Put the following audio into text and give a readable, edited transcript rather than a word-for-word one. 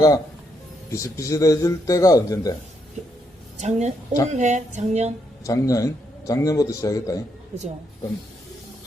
비슷비슷해질 때가 언젠데? 작년, 올해, 작년. 작년부터 시작했다. 그죠? 그럼.